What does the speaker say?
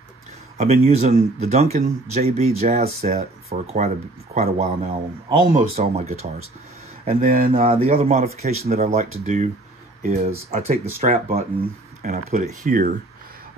I've been using the Duncan JB Jazz set for quite a while now on almost all my guitars. And then the other modification that I like to do is I take the strap button and I put it here.